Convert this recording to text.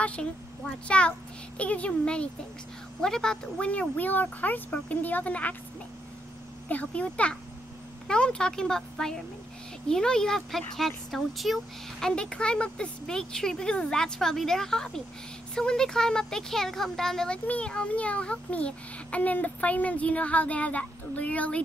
Washing, watch out. They give you many things. What about when your wheel or car is broken, do you have an accident? They help you with that. Now I'm talking about firemen. You know you have pet cats, don't you? And they climb up this big tree because that's probably their hobby. So when they climb up, they can't come down. They're like, meow, meow, help me. And then the firemen, you know how they have that really